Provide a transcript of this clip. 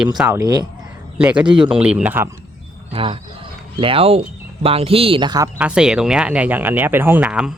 ริมเสานี้ เหล็กก็จะอยู่ตรงริมนะครับ แล้วบางที่นะครับอาเซตรงเนี้ยเนี่ยอย่างอันเนี้ยเป็นห้องน้ำ